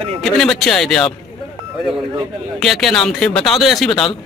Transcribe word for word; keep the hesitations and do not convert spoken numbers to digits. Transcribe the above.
कितने बच्चे आए थे आप? क्या क्या नाम थे बता दो, ऐसे ही बता दो।